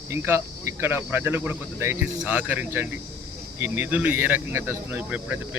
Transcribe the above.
ఇంకా ఇక్కడ ప్రజలు కూడా కొంత దయచేసి సహకరించండి. ఈ నిధులు ఏ రకంగా తెస్తున్నాయి, ఇప్పుడు ఎప్పుడైతే.